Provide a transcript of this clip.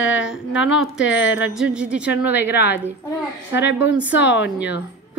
La notte raggiunge i 19 gradi. Sarebbe un sogno.